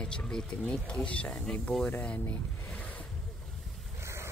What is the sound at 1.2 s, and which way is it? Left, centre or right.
Speech, centre.